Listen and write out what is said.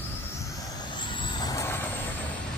(no speech)